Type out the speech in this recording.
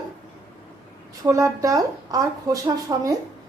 ছোলার ডাল আর খোসা সমেত।